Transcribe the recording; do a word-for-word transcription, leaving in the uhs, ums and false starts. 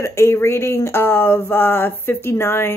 A rating of uh, fifty-nine.